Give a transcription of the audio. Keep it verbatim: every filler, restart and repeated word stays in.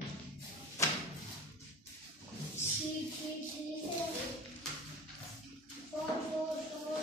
Three three three four four four.